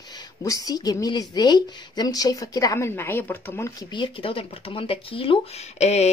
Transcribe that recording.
بصي جميل إزاي، زي ما انت شايفه كده عمل معايا برطمان كبير كده، وده البرطمان ده كيلو.